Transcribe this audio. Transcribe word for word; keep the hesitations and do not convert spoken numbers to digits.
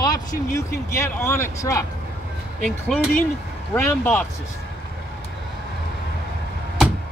Option you can get on a truck, including ram boxes.